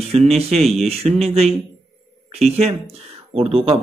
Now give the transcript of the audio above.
शून्य से ये शून्य गई, ठीक है, और 2 का।